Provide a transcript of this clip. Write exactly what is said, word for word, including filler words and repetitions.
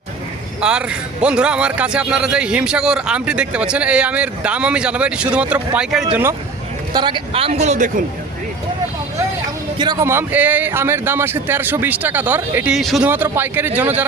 আর বন্ধুরা, আমার কাছে আপনারা যে হিমসাগর আমটি দেখতে পাচ্ছেন, এই আমের দাম আমি জানাবো, এটি শুধুমাত্র পাইকারির জন্য। তার আগে আমগুলো দেখুন কীরকম আম। এই আমের দাম আজকে তেরোশো বিশ টাকা দর। এটি শুধুমাত্র পাইকারির জন্য। যারা।